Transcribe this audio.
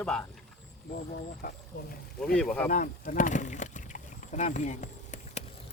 บาท บ่ บ่ บ่ครับ บ่มีบ่ครับ สนามแห้ง